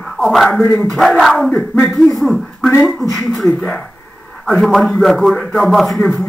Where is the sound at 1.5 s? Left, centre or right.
Left.